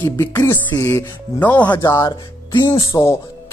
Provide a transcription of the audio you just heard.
की बिक्री से 9,300।